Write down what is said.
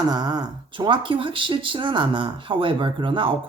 않아. 정확히 확실치는 않아. However, 그러나.